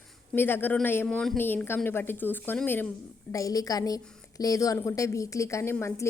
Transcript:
మీ దగ్గర ఉన్న అమౌంట్ని, ఇన్కమ్ని బట్టి చూసుకొని మీరు డైలీ కానీ, లేదు అనుకుంటే వీక్లీ కానీ, మంత్లీ.